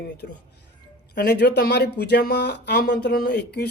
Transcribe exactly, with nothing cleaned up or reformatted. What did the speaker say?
મિત્રો. અને જો તમારી પૂજામાં આ મંત્રનો એકવીસ.